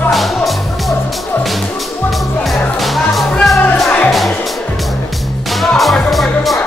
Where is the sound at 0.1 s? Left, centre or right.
Centre.